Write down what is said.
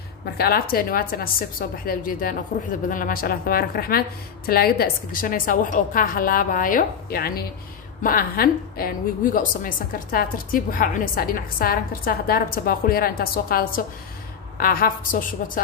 Marka alaabteeni waatan asise kusoo baxda, ujeedaan oo quruxda badan la, maasha Allah tabaaraka raxmaan. Talaagadaa iska gashanaysaa, wax oo kaa halaabaayo yacni ma ahan. Wiigwiiga u samaysan kartaa, tartiib waxaa cunaysaa, dhinac ka saaran kartaa. Haddaa rabta baaqul yaraa intaa soo qaadato, haaf kasoo shubato.